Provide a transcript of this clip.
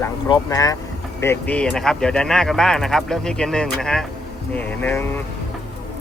หลังครบนะฮะเบรกดีนะครับ เดี๋ยวเดินหน้ากันบ้างนะครับ เริ่มที่เกียร์หนึ่งนะฮะนี่หนึ่ง